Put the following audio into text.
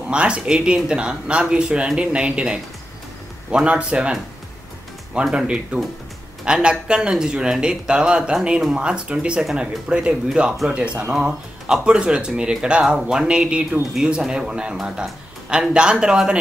March 18th నా views చూడండి 99, 107, 122. And అక్కడి నుంచి చూడండి తర్వాత నేను మార్చ్ 22 ఎప్పుడైతే వీడియో అప్లోడ్ చేశానో అప్పుడు చూడొచ్చు మీరు ఇక్కడ 182 వ్యూస్ అనేవి ఉన్నాయన్నమాట. అండ్ దాని తర్వాత.